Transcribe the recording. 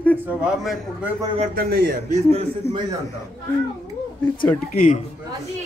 स्वभाव में कोई परिवर्तन नहीं है, 20 बरस से मैं जानता हूँ। छोटकी।